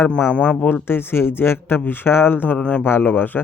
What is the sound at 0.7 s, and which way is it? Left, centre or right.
Speech, left.